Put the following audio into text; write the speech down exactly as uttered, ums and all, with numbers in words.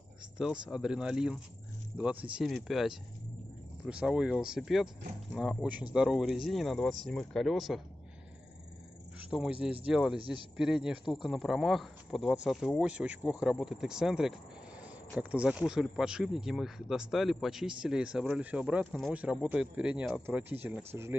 Stels Adrenaline двадцать семь и пять. Плюсовой велосипед на очень здоровой резине, на двадцать седьмых колесах. Что мы здесь сделали? Здесь передняя втулка на промах по двадцатой оси. Очень плохо работает эксцентрик. Как-то закусывали подшипники, мы их достали, почистили и собрали все обратно, но ось работает передняя отвратительно, к сожалению.